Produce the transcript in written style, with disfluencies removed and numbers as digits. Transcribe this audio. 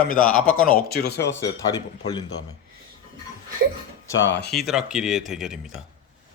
합니다. 아빠 거는 억지로 세웠어요. 다리 벌린 다음에. 자, 히드라끼리의 대결입니다.